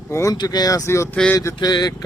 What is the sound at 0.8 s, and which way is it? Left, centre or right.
Speech, left.